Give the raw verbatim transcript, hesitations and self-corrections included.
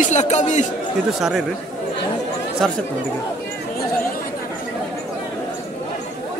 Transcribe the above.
बीस लाख का बीस। ये तो सारे रे सर से तुम।